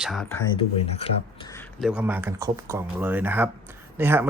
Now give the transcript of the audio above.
ชาร์จให้ด้วยนะครับ เรียกว่ามากันครบกล่องเลยนะครับนี่ฮะ